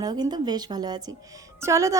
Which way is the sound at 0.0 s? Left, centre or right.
Centre.